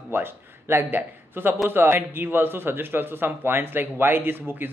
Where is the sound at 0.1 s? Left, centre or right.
Right.